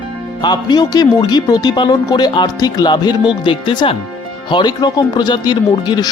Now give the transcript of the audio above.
আপনিও কি মুরগি প্রতিপালন করে আর্থিক লাভের মুখ দেখতে চান? হরেক রকম প্রজাতির মুরগির।